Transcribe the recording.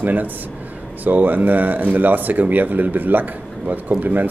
Minutes. So in the last second we have a little bit luck, but compliments.